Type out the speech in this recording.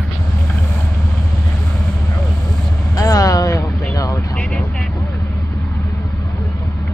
I hope they got all the cows out.